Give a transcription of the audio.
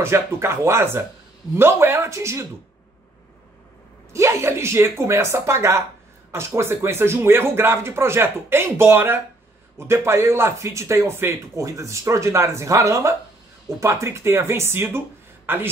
Projeto do carro asa não era atingido. E aí a Ligier começa a pagar as consequências de um erro grave de projeto. Embora o Depailler e o Laffite tenham feito corridas extraordinárias em Jarama, o Patrick tenha vencido, a